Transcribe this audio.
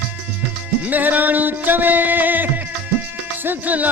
مهراڻي چوي سنڌ.